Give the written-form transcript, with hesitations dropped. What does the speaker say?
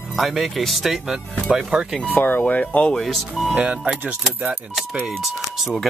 I make a statement by parking far away always, and I just did that in spades. So we'll get